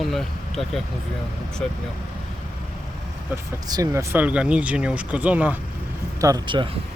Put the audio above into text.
Tak jak mówiłem uprzednio, perfekcyjne, felga nigdzie nie uszkodzona, tarcze.